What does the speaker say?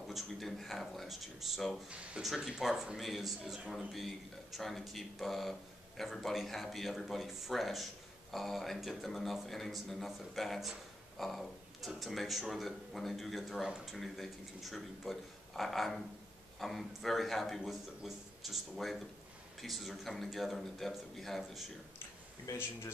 Which we didn't have last year. So the tricky part for me is going to be trying to keep everybody happy, everybody fresh, and get them enough innings and enough at-bats to make sure that when they do get their opportunity, they can contribute. But I'm very happy with just the way the pieces are coming together and the depth that we have this year. You mentioned just